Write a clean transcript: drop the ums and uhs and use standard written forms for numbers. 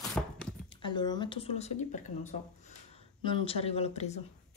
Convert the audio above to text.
Allora, lo metto sulla sedia perché non so, non ci arriva la presa.